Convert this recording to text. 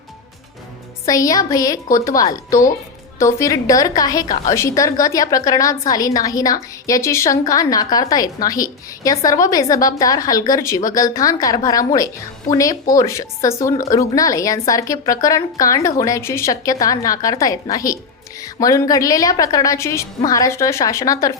सैया भये कोतवाल तो तो फिर डर काहे का, अशी तर गत या प्रकरणात झाली नाही ना, याची शंका नाकारता येत नाही. या सर्व बेजबाबदार हलगर्जी व गलथान कारभारामुळे पुणे पोर्श, ससून रुग्णालय यांसारखे प्रकरण कांड होण्याची शक्यता नाकारता येत नाही. म्हणून घडलेल्या प्रकरणाची महाराष्ट्र शासनातर्फे.